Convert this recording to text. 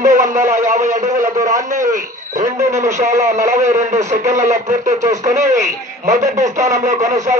250 అడుగుల దూరాన్ని 2 నిమిషాల 42 సెకండ్లలో పూర్తి చేసుకుని మొదటి స్థానంలో కొనసాగుతున్నారు.